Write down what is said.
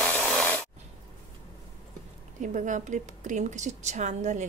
हे बघा, आपली क्रीम कशी छान झालेली.